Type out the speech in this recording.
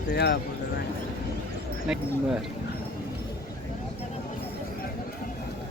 बर.